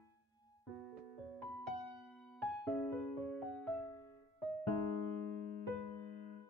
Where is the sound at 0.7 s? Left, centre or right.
Right.